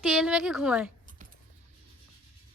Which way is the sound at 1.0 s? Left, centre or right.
Right.